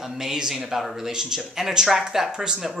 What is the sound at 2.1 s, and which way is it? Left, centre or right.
Speech, centre.